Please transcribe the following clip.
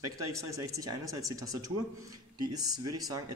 Spectre X360 einerseits die Tastatur, die ist, würde ich sagen,